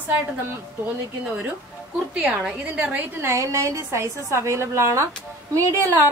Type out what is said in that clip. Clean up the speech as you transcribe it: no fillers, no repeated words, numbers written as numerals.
ആയിട്ട് തോന്നിക്കുന്ന ഒരു കുർത്തിയാണ്. ഇതിന്റെ rate 990. Sizes available ആണ്. മീഡിയം.